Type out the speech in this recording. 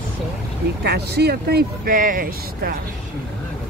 E Caxias tá em festa.